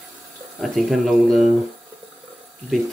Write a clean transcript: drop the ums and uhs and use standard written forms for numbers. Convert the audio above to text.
I think I load a bit.